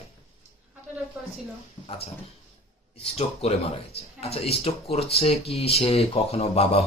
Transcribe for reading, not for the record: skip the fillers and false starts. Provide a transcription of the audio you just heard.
Heart attack করেছিল। আচ্ছা, stroke করে মারা গেছে। আচ্ছা, স্ট্রোক করছে কি সে কখনো বাবা?